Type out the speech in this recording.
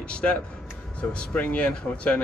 Each step, so we're springing and we're turning.